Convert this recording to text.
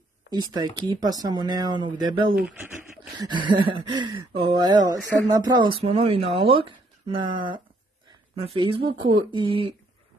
Ista ekipa, samo ne onog debelog. Evo, sad napravili smo novi nalog na Facebooku i